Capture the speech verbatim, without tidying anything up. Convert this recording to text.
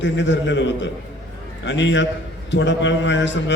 त्यांनी धरलेलं होतं आणि यात थोडाफार माझ्या संघ.